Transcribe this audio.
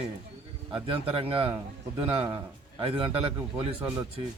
అభ్యంతరంగా పొద్దున 5 గంటలకు పోలీసు వాళ్ళు వచ్చి.